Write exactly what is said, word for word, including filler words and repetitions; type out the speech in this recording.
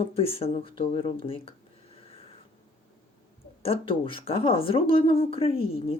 Написано, хто виробник. Татошка. Ага, зроблено в Україні.